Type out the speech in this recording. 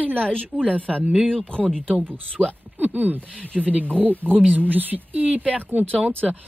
L'âge où la femme mûre prend du temps pour soi. Je fais des gros, gros bisous. Je suis hyper contente.